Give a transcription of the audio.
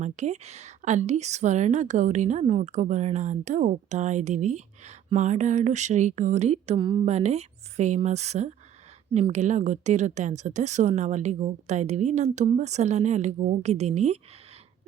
ಅಲ್ಲಿ ಸ್ವರ್ಣ ಗೌರಿನ ನೋಡ್ಕೊಬರೋಣ ಅಂತ ಹೋಗ್ತಾ ಇದ್ದೀವಿ. ಮಾಡಾಳು ಶ್ರೀ ಗೌರಿ ತುಂಬಾ ಫೇಮಸ್, ನಿಮಗೆಲ್ಲ ಗೊತ್ತಿರುತ್ತೆ ಅನಿಸುತ್ತೆ. ಸೊ ನಾವು ಅಲ್ಲಿಗೆ ಹೋಗ್ತಾ ಇದ್ದೀವಿ. ನಾನು ತುಂಬ ಸಲನೇ ಅಲ್ಲಿಗೆ ಹೋಗಿದ್ದೀನಿ.